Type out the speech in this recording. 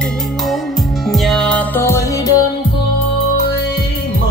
Nhà tôi đơn côi.